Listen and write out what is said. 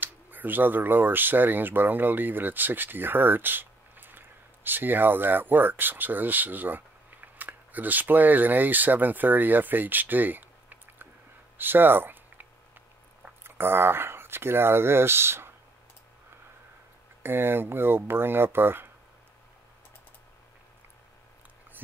There's other lower settings, but I'm going to leave it at 60 hertz. See how that works. So this is the display is an A730 FHD. So let's get out of this, and we'll bring up a